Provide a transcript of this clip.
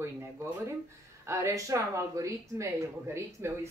Koji ne govorim. A rešavam algoritme i logaritme u